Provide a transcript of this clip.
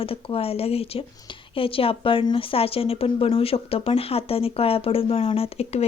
मोदक वळायला घ्यायचे. याचे आपण साच्याने पण बनवू शकतो, पण हाताने कळ्या पडून बनवण्यात एक.